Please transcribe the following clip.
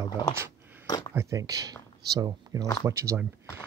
of, I think. So, you know, as much as I'm